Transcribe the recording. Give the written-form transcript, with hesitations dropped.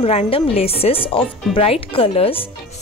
Random laces of bright colors.